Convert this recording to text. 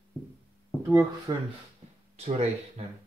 durch 5 zu rechnen.